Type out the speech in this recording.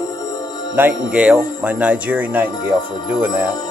nightingale, my Nigerian nightingale, for doing that.